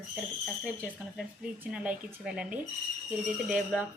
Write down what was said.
Subscribe చేసుకోండి friends. Please చిన్న like ఇచ్చి వెళ్ళండి. ఈరోజు అయితే డే బ్లాగ్.